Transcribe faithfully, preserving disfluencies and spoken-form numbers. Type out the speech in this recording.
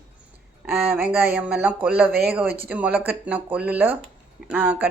வெங்காயம் எல்லாம் கொள்ளை வேக வச்சுட்டு முளைக்கட்டின கொள்ளில் நான் கட்.